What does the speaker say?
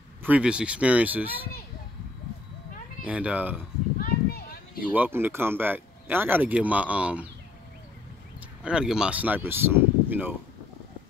Previous experiences. And you're welcome to come back. And I gotta give my snipers some, you know,